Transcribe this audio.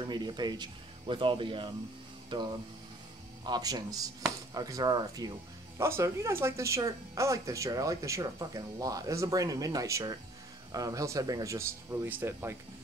Media page with all the options, because there are a few. Also, do you guys like this shirt? I like this shirt. I like this shirt a fucking lot. This is a brand new Midnight shirt. Hell's Headbangers just released it like